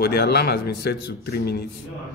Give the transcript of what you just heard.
But the alarm has been set to 3 minutes.